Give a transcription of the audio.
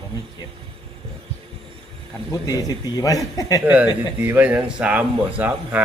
บ่มีเจ็ด คันผู้ตีสิตีไว้ เออสิตีว่าหยัง 3 บ่ 3